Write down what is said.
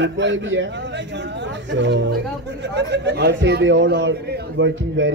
Boy भी है। So I'll say they all are working very.